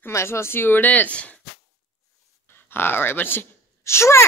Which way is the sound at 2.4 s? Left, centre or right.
Left.